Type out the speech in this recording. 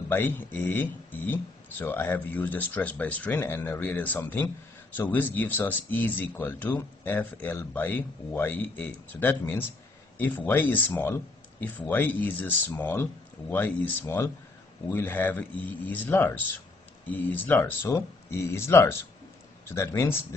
By AE. So I have used a stress by strain and rearranged something, so which gives us E is equal to FL by YA. So that means if Y is small, if Y is small, Y is small, we'll have E is large, E is large, so E is large. So that means